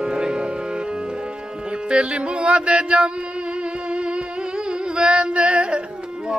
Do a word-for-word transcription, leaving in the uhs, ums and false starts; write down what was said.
बूटे लींबुआं दे जम वेंदे।